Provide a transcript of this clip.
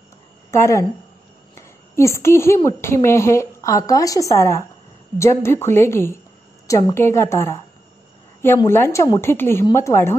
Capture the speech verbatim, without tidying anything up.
कारण इसकी ही मुट्ठी में है आकाश सारा, जब भी खुलेगी चमकेगा तारा. या मुलांच्या मुठीतली हिंमत वाढवण्यासाठी.